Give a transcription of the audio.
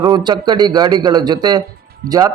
ಚಕ್ಕಡಿ ಗಾಡಿಗಳ ಜೊತೆ.